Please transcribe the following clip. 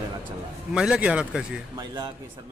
इलाज चल रहा है। महिला की हालत कैसी है? महिला के सर।